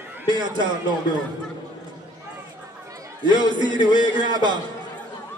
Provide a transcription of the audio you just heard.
Me a talk now, bro. Yo, see the way grabber.